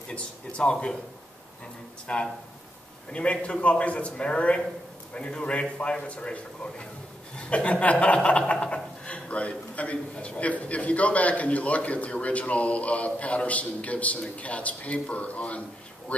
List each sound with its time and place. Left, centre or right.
0.1 s a man's voice: centre
2.1 s chuckle: centre
5.1 s a man's voice: centre
7.3 s chuckle: centre